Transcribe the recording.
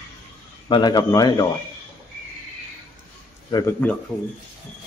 Mà là gặp nói đòi. Rồi vực được thôi.